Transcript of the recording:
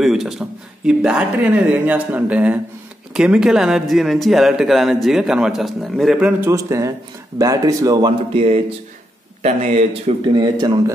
Use చేస్తాం. ఈ battery అనేది ఏం చేస్తుందంటే కెమికల్ ఎనర్జీ నుంచి ఎలక్ట్రికల్ ఎనర్జీగా కన్వర్ట్ చేస్తుంది. మీరు ఎప్పుడైనా చూస్తే బ్యాటరీస్లో 150 Ah, 10 Ah, 15 Ah అని ఉంటుంది.